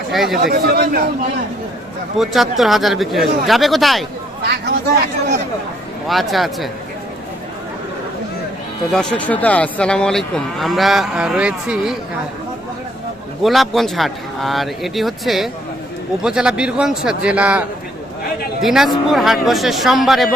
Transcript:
এই যে দেখছি 75,000 বিক্রি হয়ে গেল। যাবে কোথায়? ও আচ্ছা আচ্ছা। তো দর্শক শ্রোতা, আসসালামু আলাইকুম। আমরা রয়েছি গোলাপগঞ্জ হাট, আর এটি হচ্ছে উপজেলা বীরগঞ্জ, জেলা দিনাজপুর। হাট বসে সোমবার এবং